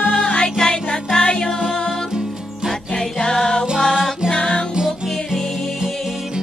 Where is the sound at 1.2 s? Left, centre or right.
Left.